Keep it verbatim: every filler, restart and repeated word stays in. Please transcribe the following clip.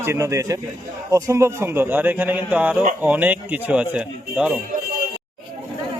চিহ্ন দিয়েছে, অসম্ভব সুন্দর। আর এখানে কিন্তু আরো অনেক কিছু আছে, দারুণ।